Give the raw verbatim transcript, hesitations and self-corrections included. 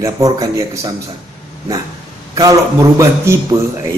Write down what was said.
Dilaporkan dia ke Samsat. Nah, kalau merubah tipe,